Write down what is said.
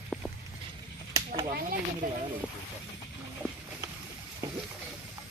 വന്നാൽ.